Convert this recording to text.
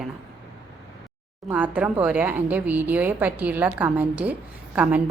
മാത്രം പോരാ, എന്റെ വീഡിയോയെ പറ്റിയുള്ള കമൻറ്റ്.